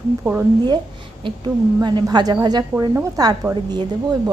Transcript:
ফোড়ন দিয়ে একটু মানে ভাজা ভাজা করে নেবো, তারপরে দিয়ে দেবো ওই।